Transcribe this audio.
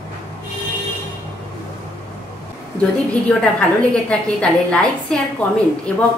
যদি ভিডিওটা ভালো লেগে থাকে তাহলে like, share, comment এবং